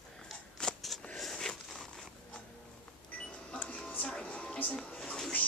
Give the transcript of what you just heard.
Oh, sorry, I said.